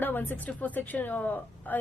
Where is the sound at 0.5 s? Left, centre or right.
Left.